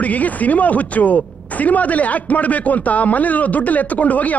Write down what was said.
ಹುಡುಗಿಗೆ ಸಿನಿಮಾ ಹುಚ್ಚು, ಸಿನಿಮಾದಲ್ಲಿ ಆಕ್ಟ್ ಮಾಡಬೇಕು ಅಂತ ಮನೇಲಿರೋ ದುಡ್ಡಲ್ಲಿ ಎತ್ತುಕೊಂಡು ಹೋಗಿ.